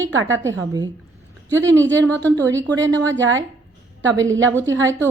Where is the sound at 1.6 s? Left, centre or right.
Centre.